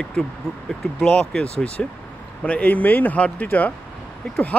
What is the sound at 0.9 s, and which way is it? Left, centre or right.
Speech, centre.